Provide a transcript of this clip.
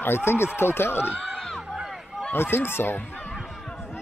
I think it's totality. I think so.